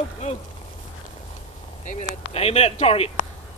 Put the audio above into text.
Go. Aim it at the target.